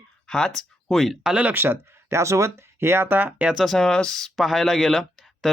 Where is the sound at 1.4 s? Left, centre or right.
Right.